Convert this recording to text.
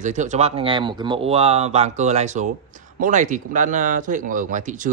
Giới thiệu cho bác anh em một cái mẫu vang cơ lai số. Mẫu này thì cũng đã xuất hiện ở ngoài thị trường.